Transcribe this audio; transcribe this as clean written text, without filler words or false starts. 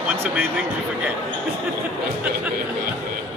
One so many things you forget.